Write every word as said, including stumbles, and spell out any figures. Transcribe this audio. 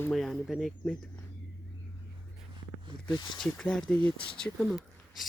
Yani ben ekmedim. Burada çiçekler de yetişecek ama.